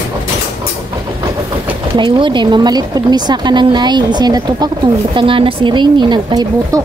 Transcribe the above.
Plywood ay mamalit pud mi sa kanang naay isa na to pa katong butangan na siring nagpahibuto.